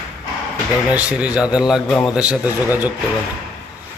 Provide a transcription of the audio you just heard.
এই ধরনের সিঁড়ি যাদের লাগবে আমাদের সাথে যোগাযোগ করবেন।